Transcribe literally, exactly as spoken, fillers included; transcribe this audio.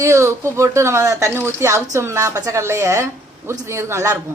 உப்பு போட்டு நம்ம தண்ணி ஊற்றி அவிச்சோம்னா பச்சை கடலையை உரிச்சு திங்கிறதுக்கு நல்லாயிருக்கும்.